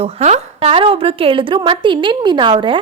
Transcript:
ಹಾ, ಯಾರೋ ಒಬ್ರು ಕೇಳಿದ್ರು, ಮತ್ತೆ ಇನ್ನೇನ್ ಮೀನಾ ಅವ್ರೆ?